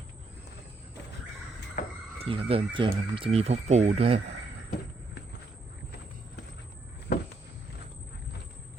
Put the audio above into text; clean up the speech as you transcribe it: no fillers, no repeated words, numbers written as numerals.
ที่เขาเดินเจอมันจะมีพวกปูด้วย